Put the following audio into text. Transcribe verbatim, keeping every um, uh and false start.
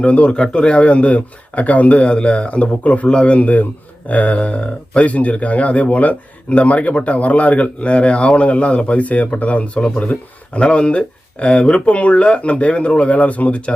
வந்து ஒரு கட்டுரையாகவே வந்து அக்கா வந்து அதில் அந்த புக்கில் ஃபுல்லாகவே வந்து அஹ், பதிவு செஞ்சுருக்காங்க. அதே போல் இந்த மறைக்கப்பட்ட வரலாறுகள் நிறைய ஆவணங்கள்லாம் அதில் பதிவு செய்யப்பட்டதாக வந்து சொல்லப்படுது. அதனால் வந்து அஹ், விருப்பமுள்ள நம் தேவேந்திர குல வேளாளர் சமூகத்தை.